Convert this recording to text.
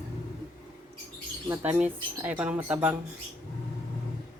Matamis. Ayaw ko ng matabang.